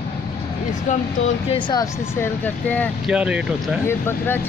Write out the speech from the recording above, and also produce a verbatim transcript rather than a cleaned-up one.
इसको हम तोल के हिसाब से सेल करते हैं। क्या रेट होता है? ये बकरा।